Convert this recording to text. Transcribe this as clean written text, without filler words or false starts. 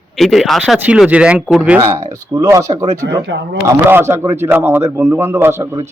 এইটা আশা ছিল যে র্যাঙ্ক করবে? হ্যাঁ, স্কুলও আশা করেছিল, আমরাও আশা করেছিলাম, আমাদের বন্ধু বান্ধব আশা করেছিল।